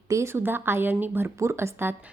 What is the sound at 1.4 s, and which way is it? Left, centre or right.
Speech, right.